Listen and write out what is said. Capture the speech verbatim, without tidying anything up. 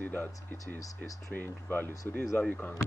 That it is a string value. So this is how you can.